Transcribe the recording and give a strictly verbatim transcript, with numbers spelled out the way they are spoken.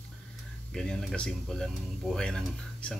Ganyan lang kasimple ang buhay ng isang